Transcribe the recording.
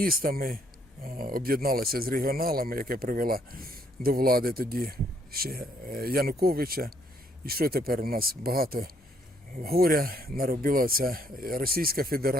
Комуністами, об'єдналася з регіоналами, яке привела до влади тоді ще Януковича. І що тепер у нас багато горя наробила ця Російська Федерація.